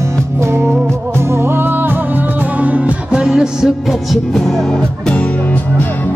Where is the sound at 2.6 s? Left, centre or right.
Centre.